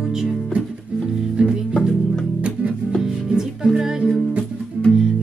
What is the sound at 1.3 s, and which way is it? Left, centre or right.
Music, right.